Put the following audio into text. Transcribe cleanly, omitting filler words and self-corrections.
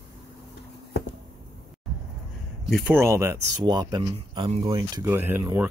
Before all that swapping, I'm going to go ahead and work